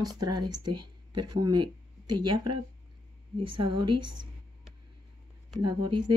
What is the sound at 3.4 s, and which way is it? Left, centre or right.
Speech, right.